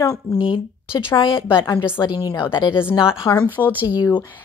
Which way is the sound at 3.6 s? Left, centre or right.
Left.